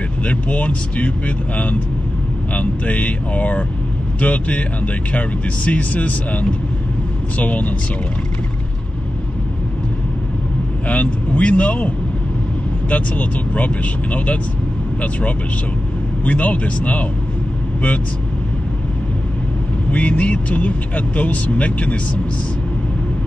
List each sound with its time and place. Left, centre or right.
0.2 s speech: left
10.9 s speech: left
12.9 s speech: left
19.9 s speech: left